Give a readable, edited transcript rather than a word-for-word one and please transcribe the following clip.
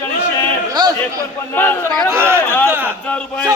49, 50,000 रुपये.